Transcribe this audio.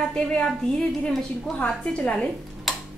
आते हुए आप धीरे धीरे मशीन को हाथ से चला लें।